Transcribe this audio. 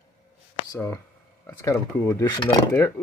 So that's kind of a cool addition right there.